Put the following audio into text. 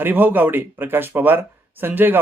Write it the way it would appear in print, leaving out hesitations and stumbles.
Haribhau Gawade, Prakash Pawar, Sanjay.